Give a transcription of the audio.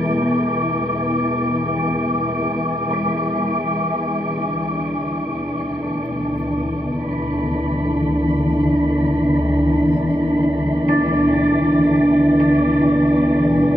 (no speech)